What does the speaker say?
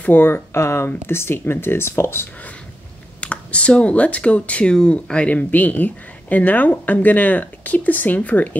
Therefore, the statement is false. So let's go to item B, and now I'm gonna keep the same for A.